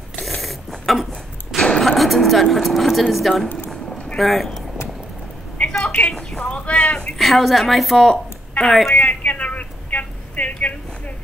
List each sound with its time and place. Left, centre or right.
0.2 s mechanisms: centre
1.8 s speech: centre
5.6 s a sound: centre
6.4 s speech: left
7.2 s speech: centre
8.9 s a sound: left